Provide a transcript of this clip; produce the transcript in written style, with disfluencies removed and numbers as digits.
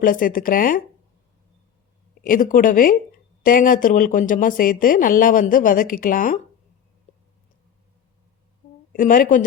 சேர்த்துக்கிறேன். இது கூடவே தேங்காய் துருவல் கொஞ்சமாக சேர்த்து நல்லா வந்து வதக்கிக்கலாம். இது மாதிரி கொஞ்சம்.